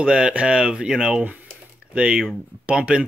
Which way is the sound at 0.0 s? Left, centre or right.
Centre.